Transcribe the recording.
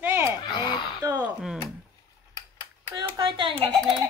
で、これを書いてありますね。